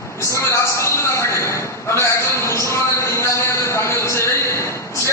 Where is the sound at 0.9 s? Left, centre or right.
Left.